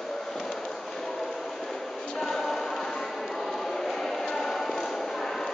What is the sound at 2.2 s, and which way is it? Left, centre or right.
Music, centre.